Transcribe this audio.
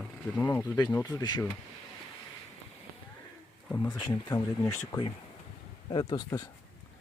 Dedim lan 35 ne 35'i bu? Olmazsa şimdi bir tane buraya güneşlik koyayım. Evet dostlar.